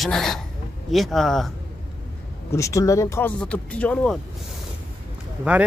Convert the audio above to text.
Yeha. Gulishtirlari ham toza turibdi jonivor.